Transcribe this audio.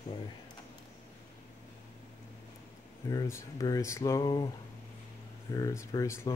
Way. There's very slow. There's very slow.